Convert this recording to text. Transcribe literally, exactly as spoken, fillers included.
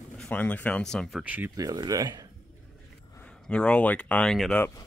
I finally found some for cheap the other day. They're all like eyeing it up.